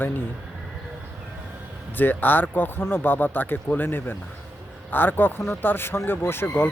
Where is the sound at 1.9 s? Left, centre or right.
Left.